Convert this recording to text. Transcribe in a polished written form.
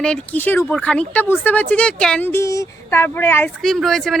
কিসের উপর খানিকটা বুঝতে পারছি যে ক্যান্ডি, তারপরে আইসক্রিম রয়েছে, মানে।